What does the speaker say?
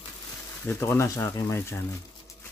Dito ko na sa aking my channel.